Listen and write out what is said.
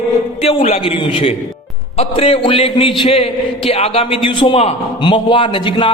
તેવું લાગી રહ્યું છે. અત્રે ઉલ્લેખનીય છે કે આગામી દિવસોમાં મહુવા નજીકના